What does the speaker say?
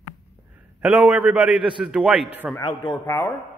Hello everybody, this is Dwight from Outdoor Power.